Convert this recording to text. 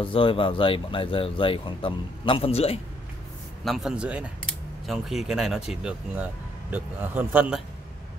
Rơi vào dày, bọn này dày khoảng tầm 5 phân rưỡi, 5 phân rưỡi này, trong khi cái này nó chỉ được hơn phân thôi.